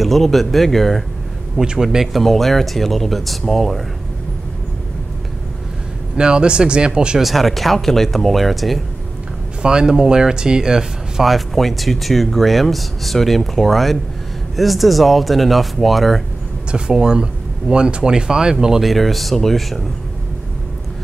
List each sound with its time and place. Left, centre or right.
0.0 s speech: centre
1.6 s speech: centre
2.2 s speech: centre
6.1 s speech: centre
7.2 s speech: centre
9.6 s speech: centre
16.7 s speech: centre
18.9 s speech: centre